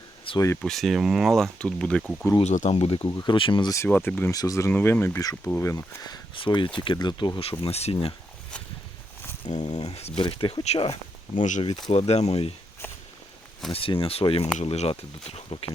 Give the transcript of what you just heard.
Сої посіємо мало, тут буде кукуруза, там буде кукуруза. Коротше, ми засівати будемо все зерновими, більшу половину. Сої тільки для того, щоб насіння зберегти. Хоча, може, відкладемо, і насіння сої може лежати до 3 років.